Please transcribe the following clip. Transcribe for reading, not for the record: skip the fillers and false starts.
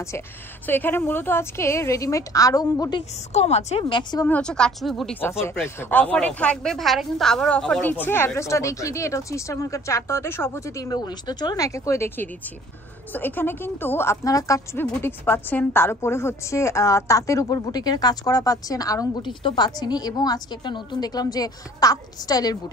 আছে। সো এখানে মূলত আজকে রেডিমেড আড়ং বুটিক্স কম আছে, ম্যাক্সিমাম হচ্ছে কারচুপি বুটিক্স আছে। অফারে থাকবে। ভাইরা কিন্তু আবার অফার দিচ্ছে। অ্যাড্রেসটা দেখিয়ে দিই, এটা হচ্ছে ইস্টার্ন মল্লিকার 4 তলাতে, সব হচ্ছে 3/19। তো চলুন এক এক করে দেখিয়ে দিচ্ছি। সো এখানে কিন্তু আপনারা কারচুপি বুটিক্স পাচ্ছেন, তার উপরে হচ্ছে তাঁতের উপর বুটিকের কাজ করা পাচ্ছেন, আড়ং বুটিক্স তো পাচ্ছেনই, এবং আজকে একটা নতুন দেখলাম যে তাঁত স্টাইলের বুটিক্স।